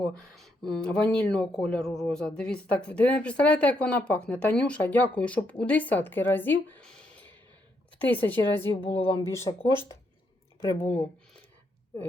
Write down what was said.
Ванільного кольору роза. Дивіться, так, ви не представляєте, як вона пахне. Танюша, дякую, щоб у десятки разів, в тисячі разів було вам більше кошт прибуло.